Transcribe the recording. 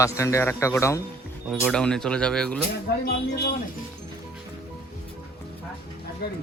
বাস স্ট্যান্ডে আর একটা গোডাউন, ওই গোডাউনে চলে যাবে এগুলো। গাড়ি মাল নিয়ে যাবে নাকি?